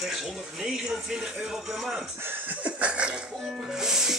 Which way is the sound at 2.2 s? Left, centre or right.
Right.